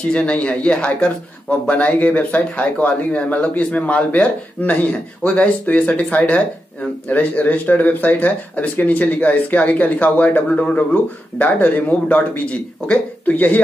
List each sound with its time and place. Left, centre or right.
0.0 s speech: centre